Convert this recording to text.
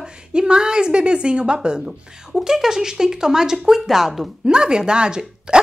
e mais bebezinho babando. O que que a gente tem que tomar de cuidado? Na verdade,